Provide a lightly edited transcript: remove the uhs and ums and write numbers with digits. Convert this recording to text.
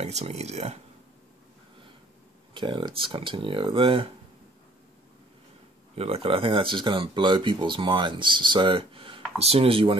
Make it something easier. Okay, let's continue over there. I think that's just going to blow people's minds. So as soon as you want